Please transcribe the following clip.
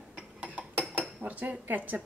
കുറച്ച് കെച്ചപ്പ്.